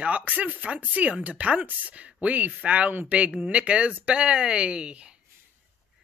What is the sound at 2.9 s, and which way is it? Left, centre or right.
Speech, right.